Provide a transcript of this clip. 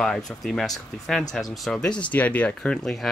Vibes of the Mask of the Phantasm. So this is the idea I currently have.